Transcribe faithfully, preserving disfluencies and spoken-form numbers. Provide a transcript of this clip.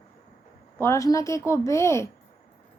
পড়াশোনা কে করবে?